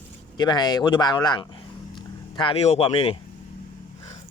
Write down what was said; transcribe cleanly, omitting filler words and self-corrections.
เก็บไปให้คนอยู่บ้านเขาล่าง ถ้าวิดีโอพร้อมนี่นี่